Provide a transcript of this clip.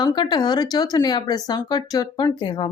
સંકટહર ચોથને આપણે સંકટ ચોથ પણ કહેવામાં.